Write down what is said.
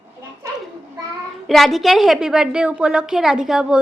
রাধিকার happy birthday উপলক্ষে রাধিকা।